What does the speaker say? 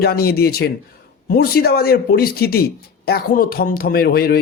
জানিয়ে দিয়েছেন। মুর্শিদাবাদের পরিস্থিতি এখনও থমথমের হয়ে রয়েছে।